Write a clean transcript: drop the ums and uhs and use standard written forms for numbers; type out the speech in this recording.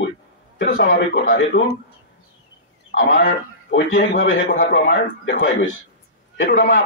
সেইটো স্বাভাৱিক কথা। সেইটো আমাৰ ঐতিহাসিকভাৱে সেই কথাটো আমাৰ দেখুৱাই গৈছে। সেইটোত আমাৰ।